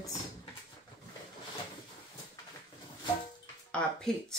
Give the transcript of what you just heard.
I picked